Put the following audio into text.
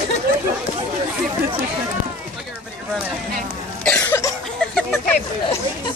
Look, everybody running. Okay.